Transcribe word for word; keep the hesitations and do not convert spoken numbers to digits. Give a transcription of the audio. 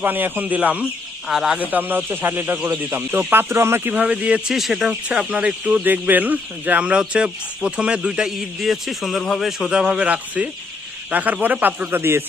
পানি এখন দিলাম, আর আগে তো আমরা হচ্ছে ষাট লিটার করে দিতাম। তো পাত্র আমরা কিভাবে দিয়েছি সেটা হচ্ছে আপনারা একটু দেখবেন যে আমরা হচ্ছে প্রথমে দুইটা ইট দিয়েছি, সুন্দরভাবে সোজাভাবে রাখছি, রাখার পরে পাত্রটা দিয়েছি।